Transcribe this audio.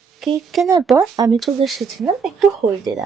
Cake কেনার পর আমি চলে এসেছিলাম একটু হলদিরাম।